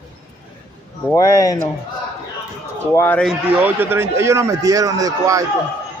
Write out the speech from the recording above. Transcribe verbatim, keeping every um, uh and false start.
Bueno, cuarenta y ocho treinta. Ellos no metieron de cuarto.